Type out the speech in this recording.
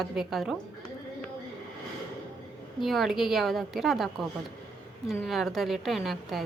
ಬೇಕಾದರೂ ನೀವು ಅಡುಗೆಗೆ ಯಾವ್ದು ಹಾಕ್ತೀರೋ ಅದು ಹಾಕ್ಕೋಬೋದು. ನಾನು ಅರ್ಧ ಲೀಟ್ರ್ ಎಣ್ಣೆ ಹಾಕ್ತಾಯಿದ್ದೀನಿ.